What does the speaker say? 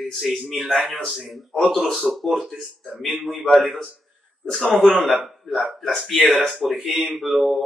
6.000 años en otros soportes también muy válidos, pues como fueron las piedras, por ejemplo.